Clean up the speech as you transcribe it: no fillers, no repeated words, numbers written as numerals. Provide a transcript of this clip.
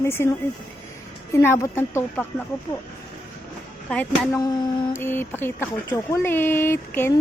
May inabot ng tupak na ko po. Kahit na anong ipakita ko, chocolate, candy.